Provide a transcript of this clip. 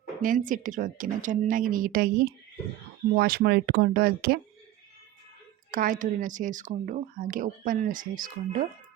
ನೆನೆಸಿಟ್ಟಿರೋ ಅಕ್ಕಿನ ಚೆನ್ನಾಗಿ ನೀಟಾಗಿ ವಾಶ್ ಮಾಡಿ ಇಟ್ಕೊಂಡು ಅದಕ್ಕೆ ಕಾಯಿ ತುರಿನ ಸೇರಿಸ್ಕೊಂಡು, ಹಾಗೆ ಉಪ್ಪನ್ನು ಸೇರಿಸ್ಕೊಂಡು.